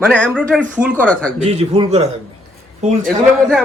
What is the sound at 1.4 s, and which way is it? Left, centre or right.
Speech, centre.